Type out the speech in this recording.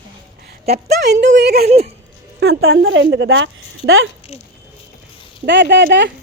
చెప్తాం ఎందుకు అంత అందరూ ఎందుకు? దా దా దా దా దా.